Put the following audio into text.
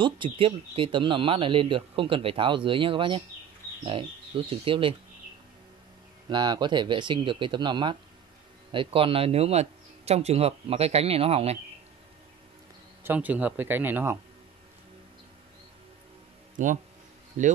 Rút trực tiếp cái tấm làm mát này lên được, không cần phải tháo ở dưới nhé các bác nhé. Đấy, rút trực tiếp lên là có thể vệ sinh được cái tấm làm mát. Đấy, còn nếu mà trong trường hợp mà cái cánh này nó hỏng này, trong trường hợp cái cánh này nó hỏng, đúng không? Nếu